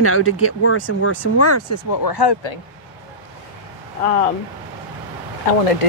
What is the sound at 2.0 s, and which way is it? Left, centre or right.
Speech, left.